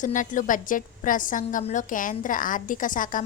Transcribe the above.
స్తున్నట్లు budget ప్రసంగంలో కేంద్ర ఆర్థిక శాఖ.